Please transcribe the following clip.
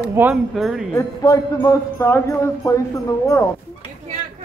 1:30. It's like the most fabulous place in the world. You can't.